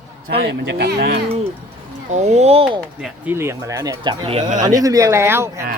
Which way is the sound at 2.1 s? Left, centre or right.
Right.